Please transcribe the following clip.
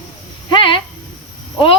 হ্যাঁ, ও।